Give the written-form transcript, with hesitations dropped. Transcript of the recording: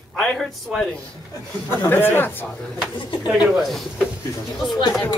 I heard sweating. Okay? Take it away. People sweat every.